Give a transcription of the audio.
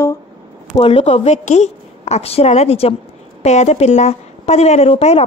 ఒళ్ళు కొవ్వెక్కి అక్షరాల నిజం. పేద పిల్ల 10,000 రూపాయలు.